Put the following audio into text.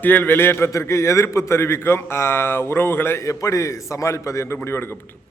பட்டியல் வெளியேற்றத்திற்கு எதிர்ப்பு தெரிவிக்கும் உறவுகளை எப்படி சமாளிப்பது என்று முடிவெடுக்கப்பட்டிருக்கு.